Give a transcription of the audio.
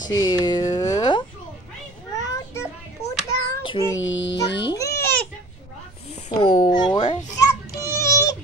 2, 3, 4.